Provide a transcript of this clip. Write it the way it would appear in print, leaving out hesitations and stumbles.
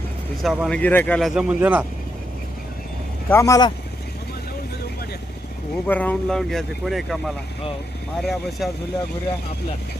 हिसाबाने गिरायकाला जमून देणार. कामाला उभं राहून लावून घ्यायचे कोणी कामाला. हो. माऱ्या बशा झुल्या घुऱ्या. आपला.